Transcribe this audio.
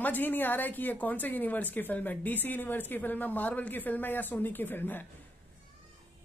समझ ही नहीं आ रहा है कि ये कौन से यूनिवर्स की फिल्म है, डीसी यूनिवर्स की फिल्म है, मार्वल की फिल्म है या सोनी की फिल्म है।